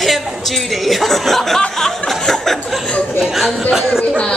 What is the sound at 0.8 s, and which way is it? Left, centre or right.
Speech, centre.